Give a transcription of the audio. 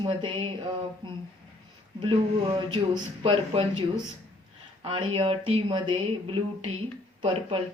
मध्ये blue juice, purple juice आणि टीमध्ये blue T, purple.